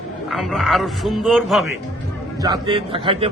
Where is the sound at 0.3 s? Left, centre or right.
Centre.